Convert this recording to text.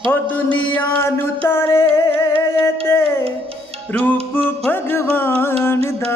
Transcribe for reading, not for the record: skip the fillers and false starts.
हो दुनिया नू तारे ते रूप भगवान।